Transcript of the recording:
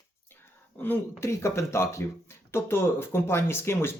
Ну, трійка пентаклів. Тобто в компанії з кимось.